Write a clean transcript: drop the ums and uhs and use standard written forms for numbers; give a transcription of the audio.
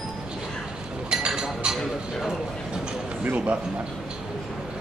Middle button, mate.